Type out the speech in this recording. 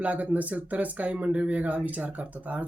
लागत नसेल तरच काही मंडळी वेगळा विचार करतात.